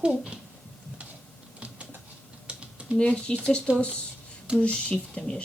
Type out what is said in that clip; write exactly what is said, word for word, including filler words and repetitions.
Q. No jak ci chcesz, to s- możesz shiftem jeszcze.